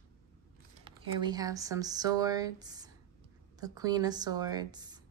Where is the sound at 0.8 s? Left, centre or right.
Centre.